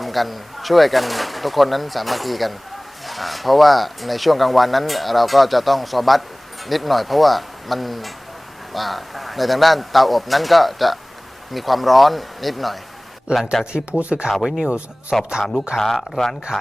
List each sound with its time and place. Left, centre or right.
0.0 s speech: centre
13.3 s speech: right
14.3 s speech: centre
15.2 s speech: centre
15.8 s speech: centre